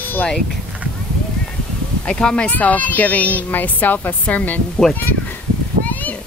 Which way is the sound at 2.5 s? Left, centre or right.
Left.